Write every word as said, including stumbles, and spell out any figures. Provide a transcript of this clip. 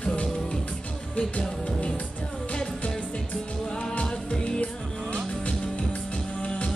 We dove head first into our freedom.